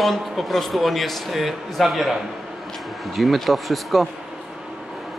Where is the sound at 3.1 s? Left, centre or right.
Centre.